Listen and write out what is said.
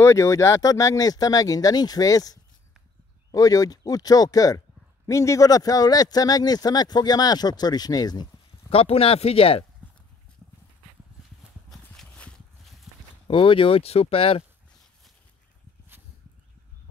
Úgy, úgy, látod, megnézte megint, de nincs vész. Úgy, úgy, utcsó kör. Mindig odafigyel, ahol egyszer megnézte, meg fogja másodszor is nézni. Kapunál figyel! Úgy, úgy, szuper.